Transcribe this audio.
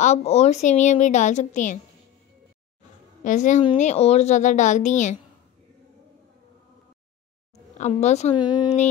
आप और सेवियां भी डाल सकते हैं, वैसे हमने और ज़्यादा डाल दी हैं। अब बस हमने।